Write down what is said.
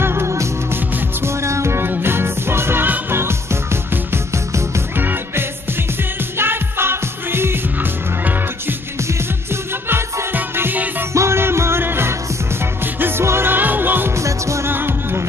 That's what I want. That's what I want. The best things in life are free, but you can give them to the birds and bees. Money, money, that's what I want. That's what I want.